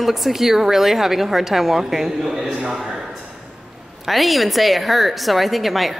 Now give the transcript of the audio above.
Looks like you're really having a hard time walking. No, it does not hurt. I didn't even say it hurt, so I think it might